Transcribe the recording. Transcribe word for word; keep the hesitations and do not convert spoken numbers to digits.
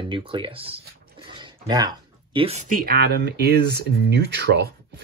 Nucleus. Now, if the atom is neutral,